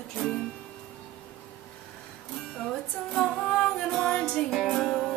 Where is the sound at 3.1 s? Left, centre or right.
Centre.